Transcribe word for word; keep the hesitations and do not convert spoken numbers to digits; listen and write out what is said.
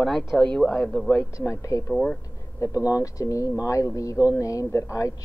When I tell you I have the right to my paperwork that belongs to me, my legal name that I